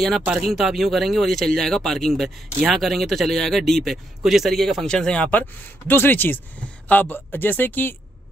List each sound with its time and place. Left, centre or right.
0.4 s speech: centre
4.8 s speech: centre
5.9 s speech: left